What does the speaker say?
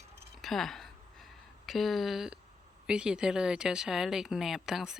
ค่ะ คือ วิถีไทเลยจะใช้เหล็กแหนบทั้ง